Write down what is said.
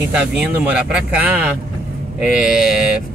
Quem tá vindo morar pra cá.